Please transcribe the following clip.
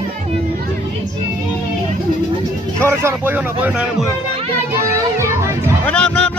সরো সরো, বইও না, বইও না, বইও না। নাম নাম।